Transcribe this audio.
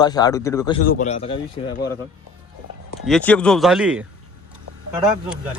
अशा आडवी तिडवे कशी झोप आली आता काय विषय आहे बरं. याची एक झोप झाली. कडक झोप झाली.